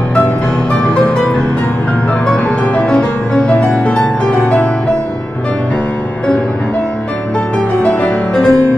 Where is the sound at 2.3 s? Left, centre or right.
Centre.